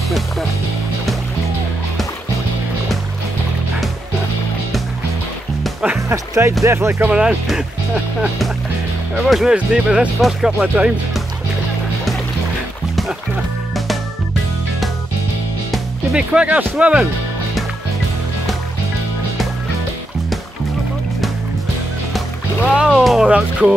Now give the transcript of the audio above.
Tide's definitely coming in. It wasn't as deep as this first couple of times. You'd be quicker swimming. Oh, that's cool.